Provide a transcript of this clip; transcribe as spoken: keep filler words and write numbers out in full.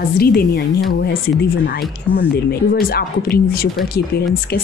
हाजिरी देने आई हैं वो है सिद्धि विनायक मंदिर में। व्यूअर्स, आपको परिणीति चोपड़ा की अपीयरेंस कैसी